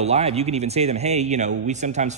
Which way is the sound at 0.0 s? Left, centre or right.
Right.